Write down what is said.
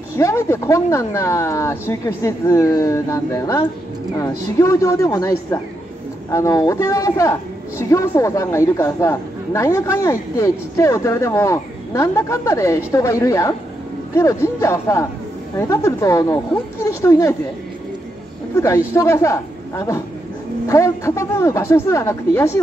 極めて困難な宗教施設なんだよな。うん、修行場でもないしさ、お寺はさ、修行僧さんがいるからさ、なんやかんや言ってちっちゃいお寺でもなんだかんだで人がいるやん。けど神社はさ、下手すると本気で人いないぜ。つうか人がさ、佇む場所すらなくて、社。